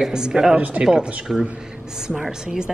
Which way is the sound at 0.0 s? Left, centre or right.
Centre.